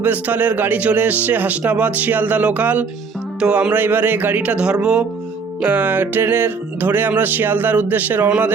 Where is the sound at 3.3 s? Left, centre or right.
Centre.